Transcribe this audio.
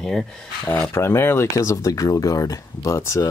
Here, primarily because of the grill guard, but